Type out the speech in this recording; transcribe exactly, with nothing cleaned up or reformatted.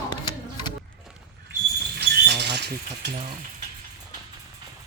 สวัสดีครับพี่น้อง